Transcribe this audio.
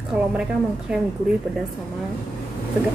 Kalau mereka mengklaim gurih, pedas, sama segar.